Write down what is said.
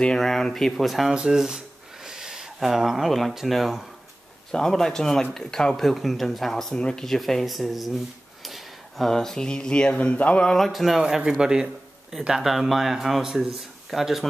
Around people's houses. I would like to know. So I would like to know like Karl Pilkington's house and Ricky Gervais's and Lee Evans. I would like to know everybody that I admire houses. I just want.